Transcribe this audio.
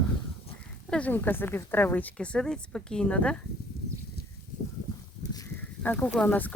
Риженька собі в травички сидить спокійно, да? А кукла у нас.